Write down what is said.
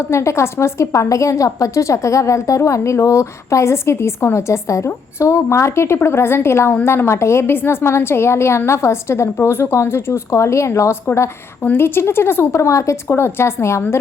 అంటే కస్టమర్స్కి పండగే అని చెప్పొచ్చు. చక్కగా వెళ్తారు, అన్ని లో ప్రైజెస్కి తీసుకొని వచ్చేస్తారు. సో మార్కెట్ ఇప్పుడు ప్రజెంట్ ఇలా ఉందన్నమాట. ఏ బిజినెస్ మనం చేయాలి అన్నా ఫస్ట్ దాని ప్రోస్ కాన్స్ చూసుకోవాలి. అండ్ లాస్ కూడా ఉంది. చిన్న చిన్న సూపర్ మార్కెట్స్ కూడా వచ్చేస్తున్నాయి. అందరూ.